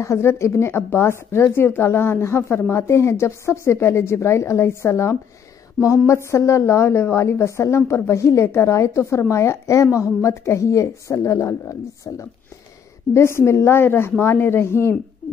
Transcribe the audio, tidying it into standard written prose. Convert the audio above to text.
हज़रत इब्ने अब्बास रज़ी अल्लाह अन्हु फरमाते हैं, जब सबसे पहले जिब्राइल अलैहिस्सलाम मोहम्मद सल्लल्लाहु अलैहि वसल्लम पर वही लेकर आए तो फरमाया, ए मोहम्मद कहिए सल्लल्लाहु अलैहि वसल्लम, बिस्मिल्लाहिर्रहमानिर्रहीम।